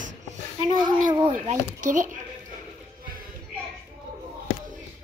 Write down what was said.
I know it's only a boy, right? Get it?